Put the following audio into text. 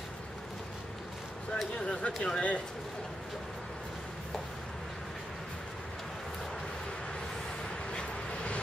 さあ、池谷さん、さっきのね。